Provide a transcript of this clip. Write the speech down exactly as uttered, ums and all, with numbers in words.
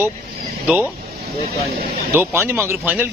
दो दो पाँच मांग रहे फाइनल।